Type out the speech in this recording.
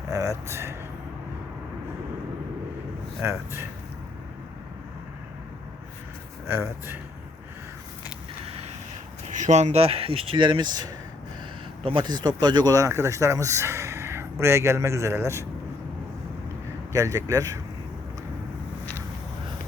Evet. Evet. Evet. Şu anda işçilerimiz, domatesi toplayacak olan arkadaşlarımız buraya gelmek üzereler. Gelecekler.